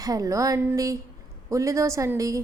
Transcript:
Hello అండి, ఉల్లి దోశ అండి.